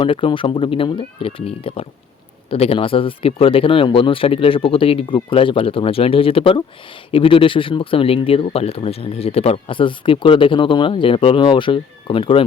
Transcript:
Contact করো, সম্পূর্ণ বিনামূল্যে পিডিএফটি নিয়ে নিতে পারো। তো দেখে নাও, আস্তে আস্তে স্কিপ করে দেখে নাও। এবং বন্ধন স্টাডি ক্লাসের পক্ষ থেকে একটি গ্রুপ খোলা আছে, পারলে তোমরা জয়েন্ট হয়ে যেতে পারো। এই ভিডিও ডিসক্রিপশন বক্সে আমি লিঙ্ক দিয়ে দেবো, পারলে তোমরা জয়েন্ট হয়ে যেতে পারো। আস্তে আস্তে স্কিপ করে দেখে নাও তোমরা, যেখানে প্রবলেম অবশ্যই কমেন্ট করো।